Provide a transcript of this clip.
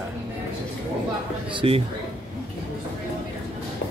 See?